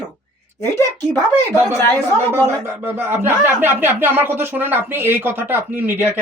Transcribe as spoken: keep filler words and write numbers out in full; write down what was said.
এইটা কিভাবে এবারে জায়েজ হলো বলে? আপনি আপনি আপনি আপনি আপনি আমার কথা শোনেন, আপনি এই কথাটা আপনি মিডিয়াকে।